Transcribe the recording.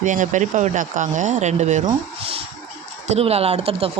இது எங்கள் பெரியப்பா வீட்டு அக்காங்க ரெண்டு பேரும். திருவிழாவில் அடுத்தடுத்த.